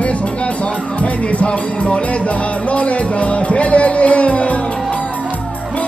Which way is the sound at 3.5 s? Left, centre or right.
Left.